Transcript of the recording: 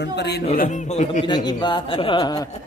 Pa rin, walang pinag-iba.